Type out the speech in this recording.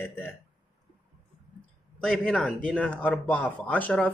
طيب هنا عندنا 4 في 10.